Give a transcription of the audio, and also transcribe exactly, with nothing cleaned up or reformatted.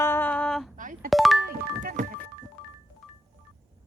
Nice. 약간.